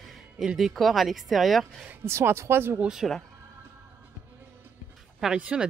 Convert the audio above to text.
Et le décor à l'extérieur, ils sont à 3 € ceux-là. Par ici, on a